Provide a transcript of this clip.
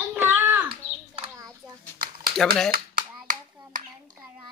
क्या बनाया?